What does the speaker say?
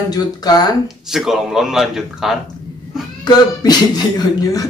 Lanjutkan. Si Kolomlon melanjutkan ke videonya.